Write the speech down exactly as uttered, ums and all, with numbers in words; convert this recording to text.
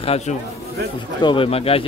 Хожу в фруктовый магазин.